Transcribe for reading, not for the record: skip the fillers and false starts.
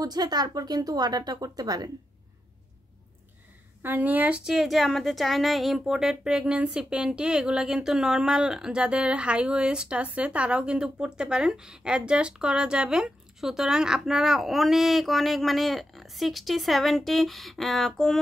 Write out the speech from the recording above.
বুঝে তারপর কিন্তু অর্ডারটা করতে পারেন। আর নিয়ে আসছি এই যে আমাদের China imported pregnancy panty. এগুলো কিন্তু নর্মাল যাদের হাই ওয়েস্ট আছে তারাও কিন্তু পরতে পারেন, অ্যাডজাস্ট করা যাবে। সুতরাং আপনারা অনেক অনেক মানে 60-70 কোমর।